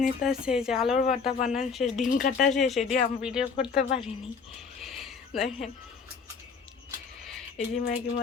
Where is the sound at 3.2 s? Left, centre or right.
Centre.